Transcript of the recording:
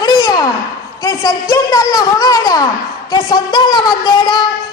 Alegría, que se enciendan las hogueras, que sondee la bandera.